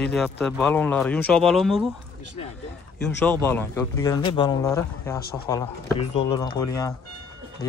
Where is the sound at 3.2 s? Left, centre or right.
Centre.